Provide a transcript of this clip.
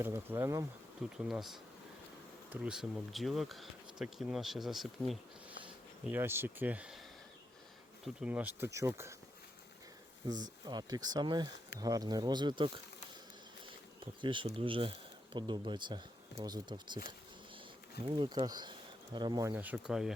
Кленом. Тут у нас трусимо бджілок в такі наші засипні ящики. Тут у нас точок з апіксами, гарний розвиток. Поки що дуже подобається розвиток в цих вуликах. Романя шукає.